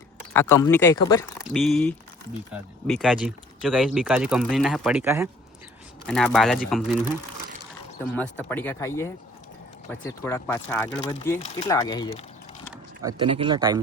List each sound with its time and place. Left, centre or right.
0.3 s speech: centre
1.5 s speech: centre
6.1 s speech: centre
8.1 s speech: centre
13.0 s speech: centre